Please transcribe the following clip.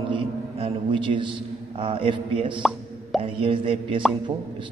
And which is FPS, and here is the FPS info. It's